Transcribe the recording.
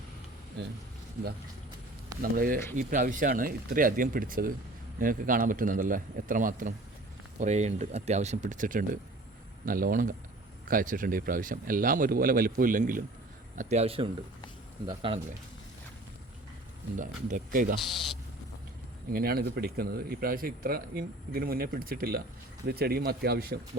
എന്താ നമ്മൾ ഈ പ്രാവശ്യമാണ് ഇത്രയധികം പിടിച്ചത്. നിങ്ങൾക്ക് കാണാൻ പറ്റുന്നുണ്ടല്ലേ എത്രമാത്രം കുറേ ഉണ്ട്, അത്യാവശ്യം പിടിച്ചിട്ടുണ്ട്, നല്ലോണം കായ്ച്ചിട്ടുണ്ട് ഈ പ്രാവശ്യം. എല്ലാം ഒരുപോലെ വലിപ്പമില്ലെങ്കിലും അത്യാവശ്യമുണ്ട്. എന്താ കാണുന്നില്ലേ? എന്താ ഇതൊക്കെ ഇതാ ഇങ്ങനെയാണ് ഇത് പിടിക്കുന്നത്. ഈ പ്രാവശ്യം ഇത്രയും ഇതിന് മുന്നേ പിടിച്ചിട്ടില്ല. ഇത് ചെടിയും അത്യാവശ്യം.